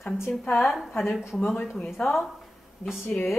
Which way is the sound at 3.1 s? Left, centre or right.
Centre.